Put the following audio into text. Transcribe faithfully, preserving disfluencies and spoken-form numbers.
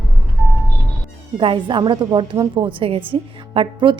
guys, আমরা তো বর্ধমান পৌঁছে গেছি, বাট প্রতি